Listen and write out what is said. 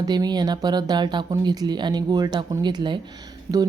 मी यांना परत डाळ टाकून घेतली आणि गूळ टाकून घेतला आहे. दोन्ही.